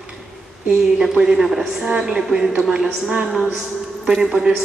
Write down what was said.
Y la pueden abrazar, le pueden tomar las manos, pueden poner